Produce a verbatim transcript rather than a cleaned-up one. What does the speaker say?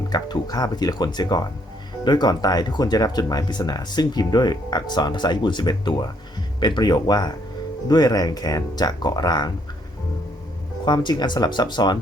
กลับถูกฆ่าไปทีละคนเสียก่อน โดยก่อนตายทุกคนจะรับจดหมายปริศนาซึ่งพิมพ์ด้วยอักษรภาษาญี่ปุ่น สิบเอ็ด ตัว เป็นประโยคว่าด้วยแรงแค้นจากเกาะร้าง ความจริงอันสลับซับซ้อน